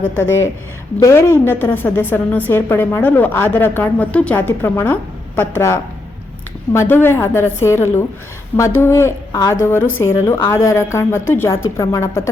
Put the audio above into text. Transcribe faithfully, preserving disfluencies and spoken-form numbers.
ಆಗುತ್ತದೆ. ಬೇರೆ ಇನ್ನಿತರ ಸದಸ್ಯರನ್ನು ಸೇರ್ಪಡೆ ಮಾಡಲು ಆಧಾರ ಕಾರ್ಡ್ ಮತ್ತು ಜಾತಿ ಪ್ರಮಾಣ ಪತ್ರ. ಮದುವೆ ಆದರ ಸೇರಲು ಮದುವೆ ಆದವರು ಸೇರಲು ಆಧಾರ ಕಾರ್ಡ್ ಮತ್ತು ಜಾತಿ ಪ್ರಮಾಣ ಪತ್ರ.